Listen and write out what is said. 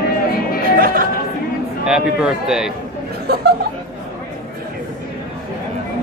Happy birthday.